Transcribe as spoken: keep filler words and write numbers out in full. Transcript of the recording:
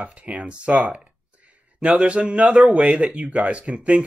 Left-hand side. Now there's another way that you guys can think